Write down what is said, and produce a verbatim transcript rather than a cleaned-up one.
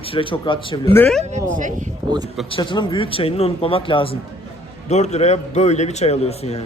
üç liraya çok rahat içebiliyorum. Ne? Öyle bir şey. Çatının büyük çayını unutmamak lazım. dört liraya böyle bir çay alıyorsun yani.